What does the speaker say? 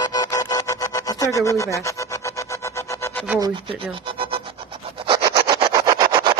Let's try to go really fast before we put it down.